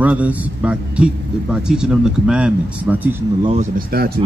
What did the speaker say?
Brothers by teaching them the commandments, by teaching the laws and the statutes.